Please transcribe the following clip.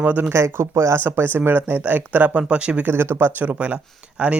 मधून काही खूप असं पैसे मिळत नाहीत. एकतर आपण पक्षी विकत घेतो 500 रुपयाला आणि.